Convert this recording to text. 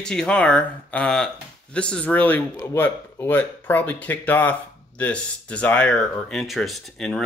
T. Harr, this is really what probably kicked off this desire or interest in